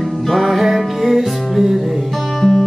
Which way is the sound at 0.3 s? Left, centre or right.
Centre.